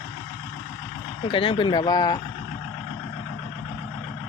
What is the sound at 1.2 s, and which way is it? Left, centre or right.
Speech, left.